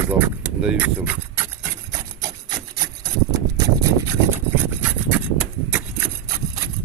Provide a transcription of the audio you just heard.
Да і все.